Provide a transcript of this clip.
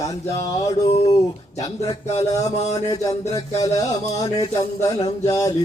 ചാഞ്ചാടോ ചന്ദ്രക്കലമാനെ ചന്ദ്രക്കലമാനെ ചന്ദനം ജാലി.